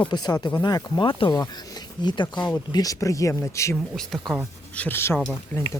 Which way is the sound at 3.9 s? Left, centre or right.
Centre.